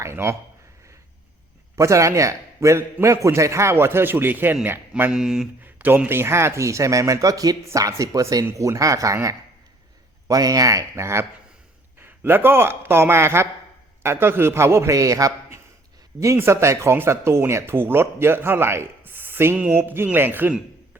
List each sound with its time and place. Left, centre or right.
0.0 s speech: right
1.7 s speech: right
5.1 s speech: centre
5.6 s speech: right
10.2 s speech: right